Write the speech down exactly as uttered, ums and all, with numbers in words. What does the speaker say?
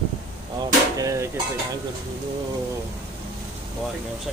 Oke, kita nganggur dulu. Wah, nggak usah.